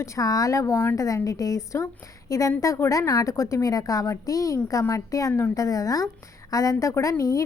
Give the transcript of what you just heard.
చాలా బాగుంటుందండి టేస్ట్. ఇదంతా కూడా నాటు కొత్తిమీర కాబట్టి ఇంకా మట్టి అందు ఉంటుంది కదా, అదంతా కూడా.